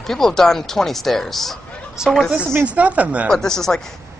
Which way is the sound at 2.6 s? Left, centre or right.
Right.